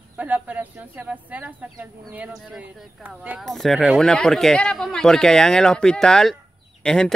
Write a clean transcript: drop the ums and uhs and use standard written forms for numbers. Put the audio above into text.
Pues la operación se va a hacer hasta que el dinero se reúna, porque allá en el hospital es entre